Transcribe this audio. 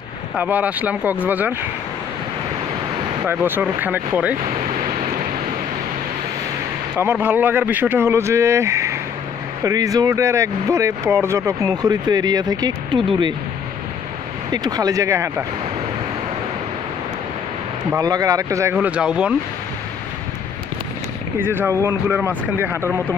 আবার আসলাম কক্সবাজার প্রায় বছর খানেক পরে। আমার ভালো লাগার বিষয়টা হলো যে রিসোর্টের একবারে পর্যটক মুখরিত এরিয়া থেকে একটু দূরে একটু খালি জায়গায় হাঁটা। ভালো লাগার আরেকটা জায়গা হলো ঝাউবন। এই যে ঝাউবনগুলোর মাঝখান দিয়ে হাঁটার মতো।